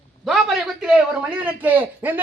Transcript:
துவாபர யுகத்திலே ஒரு மனிதனுக்கு.